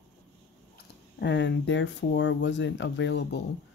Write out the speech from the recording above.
and therefore wasn't available.